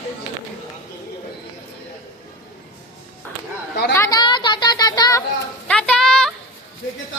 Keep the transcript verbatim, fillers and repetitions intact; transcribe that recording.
Tata tata tata tata.